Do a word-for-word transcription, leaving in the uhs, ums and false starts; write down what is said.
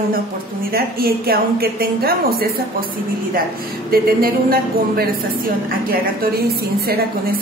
Una oportunidad y que aunque tengamos esa posibilidad de tener una conversación aclaratoria y sincera con esa